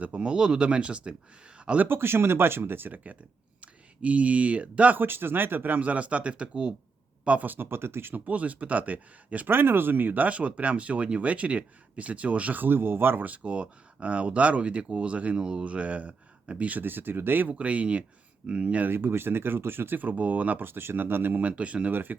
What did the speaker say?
Допомогло, ну да менше з тим. Але поки що ми не бачимо, де ці ракети. І да, хочеться, знаєте, прямо зараз стати в таку пафосно-патетичну позу і спитати: я ж правильно розумію, да, що от прямо сьогодні ввечері, після цього жахливого варварського удару, від якого загинуло вже більше 10 людей в Україні, я, вибачте, не кажу точну цифру, бо вона просто ще на даний момент точно не верифікована.